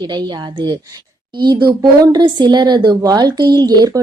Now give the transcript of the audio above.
கிடையாது. இது போன்று சிலரது வாழ்க்கையில்.